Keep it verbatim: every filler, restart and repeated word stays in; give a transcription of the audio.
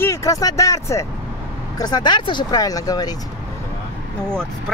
Краснодарцы! Краснодарцы же правильно говорить? Ну, да. Вот.